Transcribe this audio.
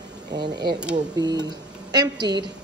And it will be emptied.